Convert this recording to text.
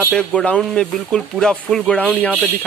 पे गोडाउन में बिल्कुल पूरा फुल गोडाउन यहाँ पे दिखा।